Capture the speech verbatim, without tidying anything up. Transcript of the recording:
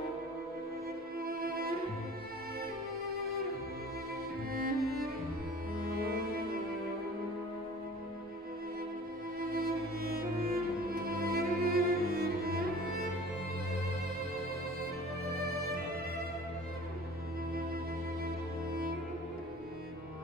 (no speech)